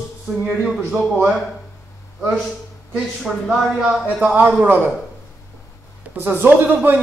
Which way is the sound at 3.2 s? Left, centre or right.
Centre.